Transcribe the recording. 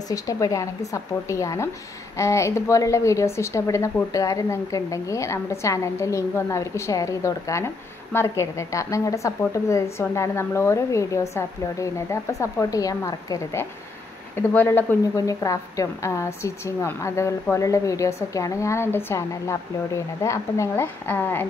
ഇഷ്ടപ്പെടുകയാണെങ്കിൽ സപ്പോർട്ട് ചെയ്യാനും, ഇതുപോലുള്ള വീഡിയോസ് ഇഷ്ടപ്പെടുന്ന കൂട്ടുകാർ നിങ്ങൾക്കുണ്ടെങ്കിൽ നമ്മുടെ ചാനലിന്റെ ലിങ്ക് ഒന്ന് അവർക്ക് ഷെയർ ചെയ്ത് കൊടുക്കാനും മറക്കരുത് കേട്ടോ. നിങ്ങളുടെ സപ്പോർട്ട് പ്രതീക്ഷിച്ചുകൊണ്ടാണ് നമ്മൾ ഓരോ വീഡിയോസ് അപ്ലോഡ് ചെയ്യുന്നത്. അപ്പോൾ സപ്പോർട്ട് ചെയ്യാൻ മറക്കരുത്. ഇതുപോലുള്ള കുഞ്ഞു കുഞ്ഞു ക്രാഫ്റ്റും സ്റ്റിച്ചിങ്ങും അതുപോലുള്ള വീഡിയോസൊക്കെയാണ് ഞാൻ എന്റെ ചാനലിൽ അപ്ലോഡ് ചെയ്യുന്നത്. അപ്പോൾ നിങ്ങൾ